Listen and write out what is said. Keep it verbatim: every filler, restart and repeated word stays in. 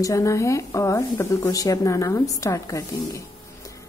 जाना है और डबल क्रोशिया बनाना हम स्टार्ट कर देंगे।